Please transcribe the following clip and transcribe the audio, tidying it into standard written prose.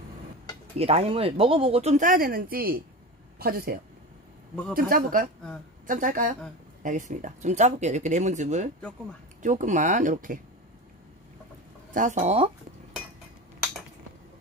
이게 라임을 먹어보고 좀 짜야 되는지 봐주세요. 먹어봤어. 좀 짜볼까요? 어. 좀 짤까요? 어. 네, 알겠습니다. 좀 짜볼게요. 이렇게 레몬즙을 조금만. 조금만 이렇게 짜서.